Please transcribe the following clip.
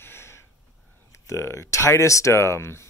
The tightest